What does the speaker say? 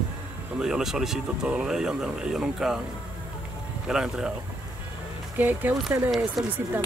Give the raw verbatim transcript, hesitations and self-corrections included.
Donde yo le solicito todo lo de ellos, donde ellos nunca me la han entregado. ¿Qué, qué usted le solicitaba?